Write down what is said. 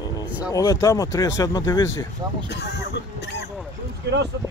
Ove tamo, 37. divizija. Samo su. Šumski rasadnik.